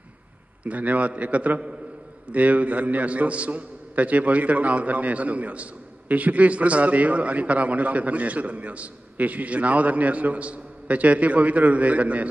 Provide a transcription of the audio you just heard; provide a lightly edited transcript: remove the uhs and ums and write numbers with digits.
धन्यवाद. एकत्र. देव धन्य असो, त्याचे पवित्र नाव धन्य असो. येशू ख्रिस्त खरा देव आणि खरा मनुष्य धन्य असो. येशूचे नाव धन्य असो, त्याचे अतिपवित्र हृदय धन्य असो.